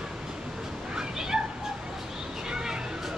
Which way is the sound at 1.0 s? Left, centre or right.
Centre.